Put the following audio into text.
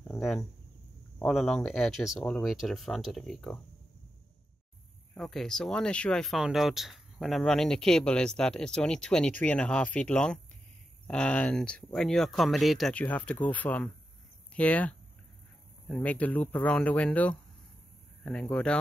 And then all along the edges, all the way to the front of the vehicle. Okay, so one issue I found out when I'm running the cable is that it's only 23.5 feet long, and when you accommodate that, you have to go from here and make the loop around the window and then go down.